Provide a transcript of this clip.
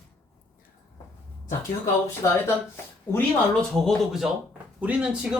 자, 계속 가봅시다. 일단 우리말로 적어도, 그죠? 우리는 지금.